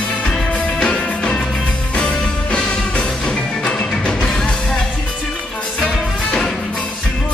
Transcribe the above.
When I had you to myself,